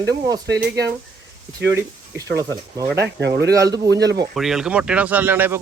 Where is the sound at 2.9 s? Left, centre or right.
Right.